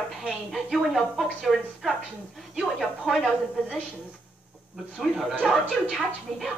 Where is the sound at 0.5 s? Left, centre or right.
Centre.